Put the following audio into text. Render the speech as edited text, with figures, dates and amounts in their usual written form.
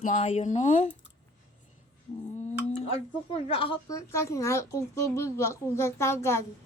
Maayo no. Adto ko sa pikas na kung tubig wa ko gatagan.